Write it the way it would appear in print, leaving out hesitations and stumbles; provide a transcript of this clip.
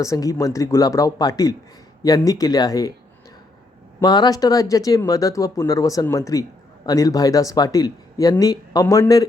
प्रसंगी मंत्री गुलाबराव पाटील यांनी केले आहे. महाराष्ट्र राज्याचे मदत व पुनर्वसन मंत्री अनिल भाईदास पाटील यांनी अमळनेर.